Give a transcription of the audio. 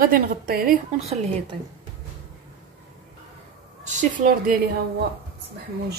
غادي نغطي عليه ونخليه يطيب. الشيفلور ديالي ها هو صبح موجود.